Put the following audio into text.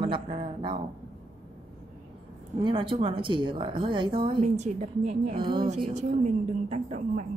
Mà đập là đau. Nhưng nói chung là nó chỉ gọi hơi ấy thôi. Mình chỉ đập nhẹ nhẹ thôi chị, chứ mình đừng tác động mạnh.